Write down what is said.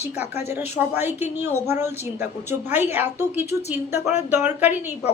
কাকা যারা সবাইকে নিয়ে ওভারঅল চিন্তা করছো। ভাই, এত কিছু চিন্তা করার দরকারই নেই।